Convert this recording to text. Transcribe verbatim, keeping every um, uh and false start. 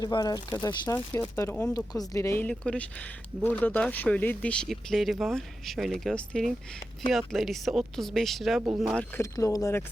Var arkadaşlar. Fiyatları on dokuz lira elli kuruş. Burada da şöyle diş ipleri var. Şöyle göstereyim. Fiyatları ise otuz beş lira. Bunlar kırklı olarak.